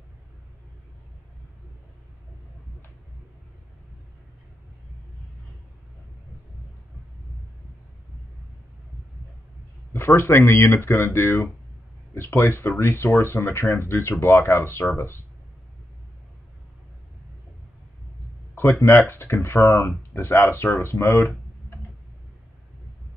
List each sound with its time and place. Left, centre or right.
9.9 s speech: left
18.5 s speech: left